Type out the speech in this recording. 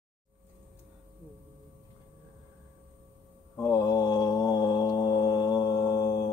Oh.